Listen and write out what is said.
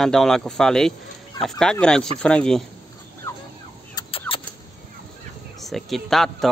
Grandão lá que eu falei. Vai ficar grande esse franguinho. Isso aqui tá top.